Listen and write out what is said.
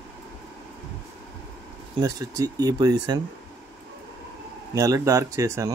Next వచ్చి ఈ position నేను ఆల్రెడీ డార్క్ చేశాను.